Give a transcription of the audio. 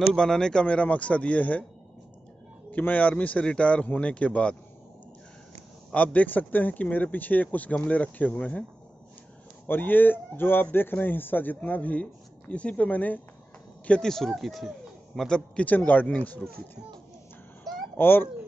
Channel बनाने का मेरा मकसद ये है कि मैं आर्मी से रिटायर होने के बाद, आप देख सकते हैं कि मेरे पीछे ये कुछ गमले रखे हुए हैं और ये जो आप देख रहे हैं हिस्सा जितना भी, इसी पे मैंने खेती शुरू की थी, मतलब किचन गार्डनिंग शुरू की थी। और